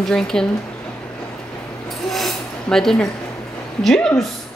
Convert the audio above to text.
Drinking my dinner. Juice!